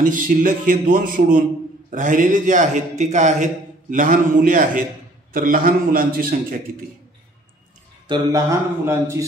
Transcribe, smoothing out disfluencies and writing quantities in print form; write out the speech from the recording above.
आणि शिल्लक हे दोन सोडून राहिलेले जे आहेत ते काय आहेत? लहान मुले आहेत. तर लहान मुलांची संख्या किती? तर लहान मुलांची